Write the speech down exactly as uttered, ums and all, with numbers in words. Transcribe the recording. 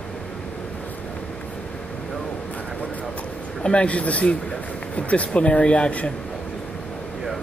I'm anxious to see the disciplinary action.